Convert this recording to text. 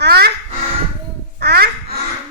A. A.